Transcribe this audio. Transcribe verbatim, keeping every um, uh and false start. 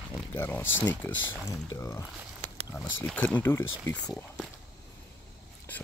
And got on sneakers, and uh, honestly couldn't do this before. So.